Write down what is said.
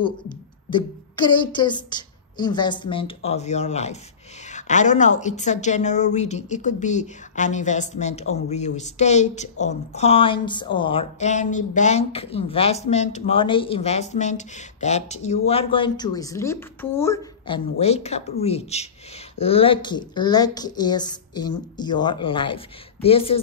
The greatest investment of your life. I don't know, it's a general reading. It could be an investment on real estate, on coins, or any bank investment, money investment that you are going to sleep poor and wake up rich. Lucky, luck is in your life. This is